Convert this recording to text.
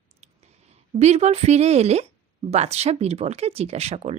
বীরবল ফিরে এলে বাদশাহ বীরবলকে জিজ্ঞাসা করলেন।